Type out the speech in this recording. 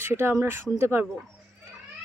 সেটা আমরা শুনতে পারবো।